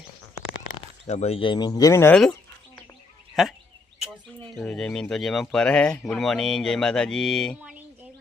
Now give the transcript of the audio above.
તો ભાઈ જયમીન, જયમીન હવે તું? હા, તો જયમીન તો જેમાં ફરે હે. ગુડ મોર્નિંગ, જય માતાજી.